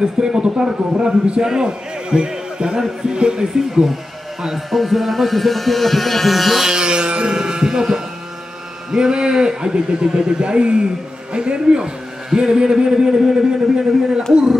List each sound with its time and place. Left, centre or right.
0.0 s a man's voice: right
1.4 s a man's voice: right
1.7 s a man's voice: right
3.5 s speech: centre
6.7 s a man's voice: right
8.9 s a man's voice: right